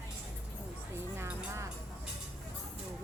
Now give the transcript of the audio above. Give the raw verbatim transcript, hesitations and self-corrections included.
โอ้สีงามมาก อยู่